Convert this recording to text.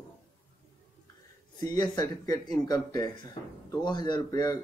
CA certificate income tax 2000 रुपया।